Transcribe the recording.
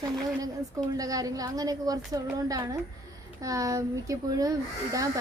പിന്നെ സ്കൂളിന്റെ കാര്യങ്ങൾ അങ്ങനെയൊക്കെ കുറച്ചുള്ളതുകൊണ്ടാണ് മിക്കപ്പോഴും ഇടാൻ.